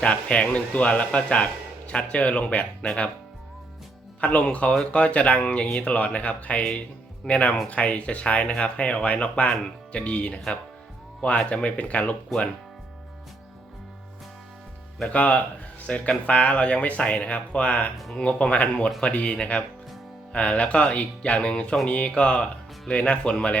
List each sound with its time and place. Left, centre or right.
0.0 s speech: left
4.2 s speech: left
15.1 s speech: left
17.9 s speech: centre
18.2 s speech: left